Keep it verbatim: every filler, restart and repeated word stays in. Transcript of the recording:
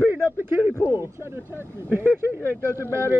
Beating up the kiddie pool. It doesn't matter.